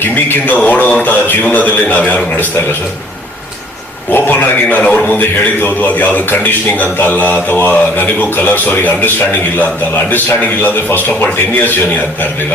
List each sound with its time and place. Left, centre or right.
0.0 s a man's voice: left
0.5 s a man's voice: left
4.1 s a man's voice: left